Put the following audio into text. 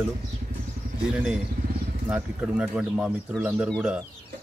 దీనిని నాకు ఇక్కడ ఉన్నటువంటి మా మిత్రులందరూ కూడా.